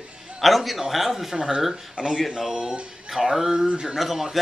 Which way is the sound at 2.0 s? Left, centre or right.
Right.